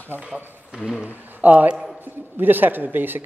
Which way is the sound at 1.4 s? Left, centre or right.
Right.